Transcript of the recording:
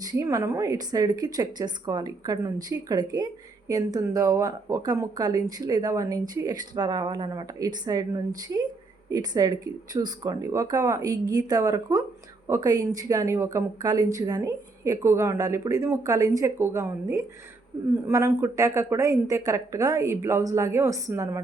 మనము ఇటు సైడ్కి చెక్ చేసుకోవాలి. ఇక్కడ నుంచి ఇక్కడికి ఎంత ఉందో ఒక ముక్కాలు ఇంచు లేదా 1 ఇంచు ఎక్స్ట్రా రావాలన్నమాట. ఇటు సైడ్ నుంచి ఇటు సైడ్కి చూసుకోండి. ఈ గీత వరకు 1 ఇంచు కానీ ఒక ముక్కాలు ఇంచు కానీ ఎక్కువగా ఉండాలి. ఇప్పుడు ఇది ముక్కాలు ఇంచు ఎక్కువగా ఉంది. మనం కుట్టాక కూడా ఇంతే కరెక్ట్గా ఈ బ్లౌజ్ లాగే వస్తుందన్నమాట.